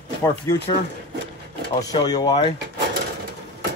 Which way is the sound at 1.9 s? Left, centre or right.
Centre.